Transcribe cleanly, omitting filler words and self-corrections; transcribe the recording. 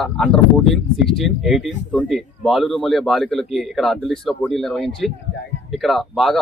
Under 14, 16, 18, 20 బాలురు మరియు బాలికలకి ఇక్కడ అథ్లెటిక్స్ లో పోటీలు నిర్వహించి ఇక్కడ బాగా.